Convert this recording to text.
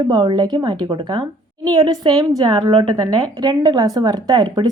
ബൗളിലേക്ക് മാറ്റി കൊടുക്കാം. ഇനി ഒരു സെയിം ജാറിലോട്ട് തന്നെ 2 ഗ്ലാസ് വറുത്ത അരിപ്പൊടി.